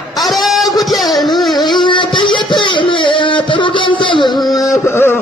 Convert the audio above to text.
አረ ጉዴን ጥይትን ጥሩ ገንዘብ።